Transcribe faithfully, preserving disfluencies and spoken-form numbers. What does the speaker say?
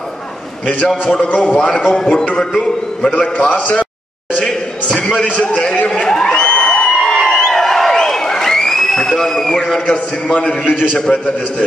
నిజాం ఫోటోకో వానికో బొట్టు పెట్టు, మెడల కాస సినిమా తీసే ధైర్యం నీకు బిడ్డ. నువ్వు కనుక సినిమాని రిలీజ్ చేసే ప్రయత్నం చేస్తే.